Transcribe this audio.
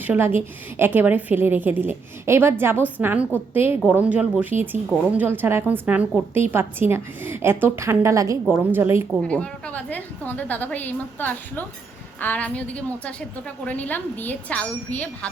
লাগে একেবারে ফেলে রেখে দিলে। এইবার যাব স্নান করতে, গরম জল বসিয়েছি, গরম জল ছাড়া এখন স্নান করতেই পাচ্ছি না, এত ঠান্ডা লাগে, গরম জলেই করবো। 12:30 বাজে, তোমাদের দাদাভাই এইমাত্র আসলো, আর আমি ওদিকে মোচা সেদ্ধটা করে নিলাম, দিয়ে চাল ধুয়ে ভাত।